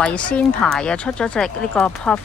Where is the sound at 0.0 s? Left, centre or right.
Centre.